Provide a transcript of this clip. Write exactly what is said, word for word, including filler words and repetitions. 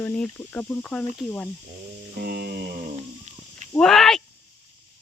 ตัวนี้ก็เพิ่งคลอดไม่กี่วัน ว้าย